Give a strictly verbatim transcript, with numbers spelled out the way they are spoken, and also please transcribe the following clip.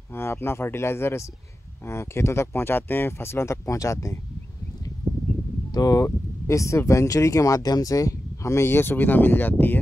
अपना फर्टिलाइज़र खेतों तक पहुंचाते हैं, फसलों तक पहुंचाते हैं। तो इस वेंचुरी के माध्यम से हमें ये सुविधा मिल जाती है।